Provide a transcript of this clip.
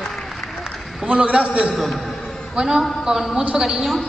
¿Cómo lograste esto? Bueno, con mucho cariño.